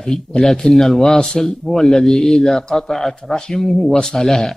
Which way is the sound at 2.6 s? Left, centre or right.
Left.